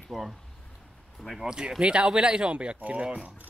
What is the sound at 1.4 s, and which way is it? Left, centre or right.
Speech, centre.